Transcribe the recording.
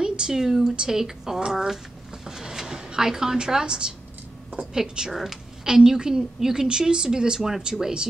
Going to take our high contrast picture, and you can choose to do this one of two ways.